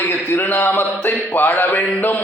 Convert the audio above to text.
திருநாமத்தை பாட வேண்டும்.